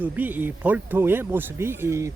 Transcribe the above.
벌통의 모습이.